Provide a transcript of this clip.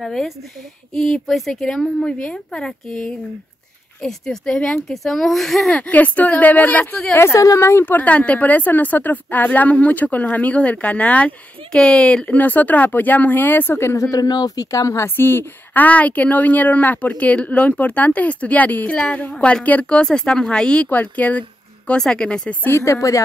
Vez. Y pues se queremos muy bien para que ustedes vean que somos que esto, de verdad, eso es lo más importante. Por eso nosotros hablamos mucho con los amigos del canal, que nosotros apoyamos eso, que nosotros no ficamos así, ay, que no vinieron más, porque lo importante es estudiar y cualquier cosa estamos ahí, cualquier cosa que necesite puede.